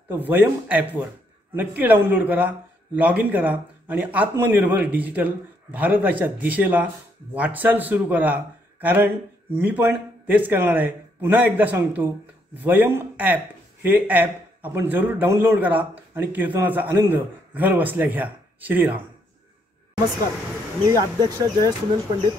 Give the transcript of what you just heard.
तर वयम ॲपवर नक्की डाउनलोड करा, लॉग इन करा आणि आत्मनिर्भर डिजिटल भारताच्या दिशेला वाटचाल सुरू करा. कारण मी पण तेच करणार आहे. पुन्हा एकदा सांगतो, वयम ॲप हे ॲप आपण जरूर डाउनलोड करा आणि कीर्तनाचा आनंद घर बसल्या घ्या. श्रीराम. नमस्कार, मी अध्यक्ष जयेश सुनील पंडित.